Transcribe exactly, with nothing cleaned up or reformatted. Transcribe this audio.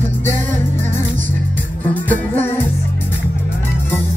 Dance from the left, from